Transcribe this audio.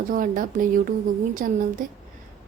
تہاڈا اپنے YouTube cooking channel تے۔